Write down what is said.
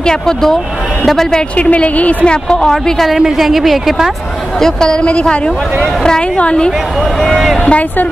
कि आपको दो डबल बेडशीट मिलेगी। इसमें आपको और भी कलर मिल जाएंगे भैया के पास। तो कलर मैं दिखा रही हूँ। Price only 250।